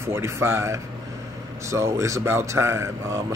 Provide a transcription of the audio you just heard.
45. So it's about time. I'm gonna